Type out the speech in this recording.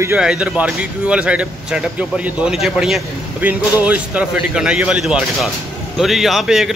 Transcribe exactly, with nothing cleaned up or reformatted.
जो है इधर बारबेक्यू वाले साइड सेटअप के ऊपर ये दो नीचे पड़ी हैं, अभी इनको तो इस तरफ फिटिंग करना है ये वाली दीवार के साथ। तो जी यहाँ पे एक।